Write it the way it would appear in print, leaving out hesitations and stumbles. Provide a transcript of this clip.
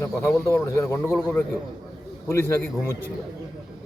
কথা বলতে পারবো না, সেখানে গন্ডগোল করবে কেউ? পুলিশ নাকি ঘুমুচ্ছিল।